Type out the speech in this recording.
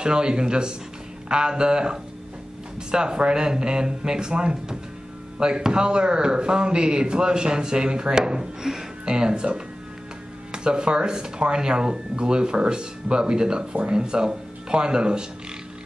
You can just add the stuff right in and make slime. Like color, foam beads, lotion, shaving cream, and soap. So first, pour in your glue first, but we did that beforehand, so pour in the lotion.